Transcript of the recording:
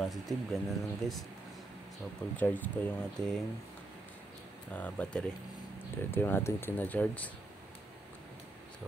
Positive, ganun lang guys. So full charge pa yung ating battery. So ito yung ating kina-charge. So